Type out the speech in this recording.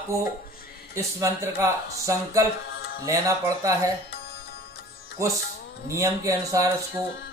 आपको इस मंत्र का संकल्प लेना पड़ता है, कुछ नियम के अनुसार इसको।